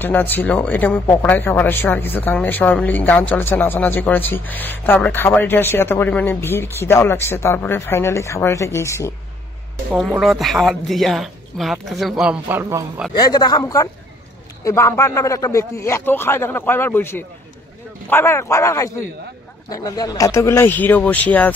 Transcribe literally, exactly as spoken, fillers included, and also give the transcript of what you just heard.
না ছিল, এটা আমি পকড়াই খাবার আসছি, আর কিছু খাং নাই। সবাই মিলে গান চলেছে, নাচানাচি করেছি। তারপরে খাবার এটা আসে এত পরিমাণে ভিড়, খিদাও লাগছে। তারপরে ফাইনালি খাবার এটা গেছি। কোমরত হাত দিয়া ভাত খাচ্ছে বাম্পার বাম্পার। এই যে দেখা মুখান, এই বাম্পার নামের একটা ব্যক্তি এত খায়, দেখ না কয়বার বলছে, কয়বার কয়বার খাইছ তুই, দেখ না দেখ না। এতগুলো হিরো বসিয়া।